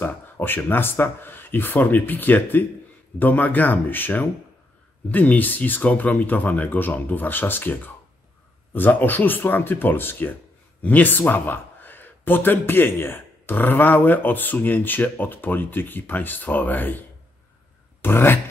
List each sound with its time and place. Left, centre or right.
0.0 s speech: left
18.0 s speech: left